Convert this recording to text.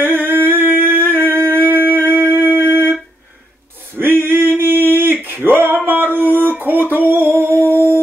ついに極まること。